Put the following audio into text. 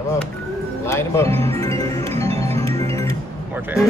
Up. Line them up. More chairs.